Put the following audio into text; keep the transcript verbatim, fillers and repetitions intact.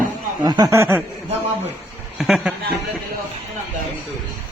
અને આપણે પેલો શું નામ તારું?